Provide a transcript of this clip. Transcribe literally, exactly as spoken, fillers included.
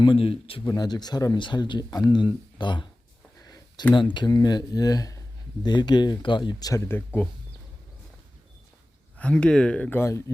나머지 집은 아직 사람이 살지 않는다. 지난 경매에 네 개가 입찰이 됐고 한 개가.